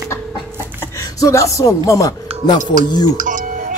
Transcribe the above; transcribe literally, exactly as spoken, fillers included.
So that song, Mama, now for you.